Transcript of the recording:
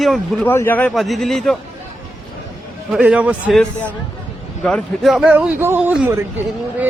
ভুলভাল জায়গায় পাঠিয়ে দিলেই তো হয়ে যাবো শেষ, গাড় ফেটে যাবে। ওই গো মরে গেলু রে।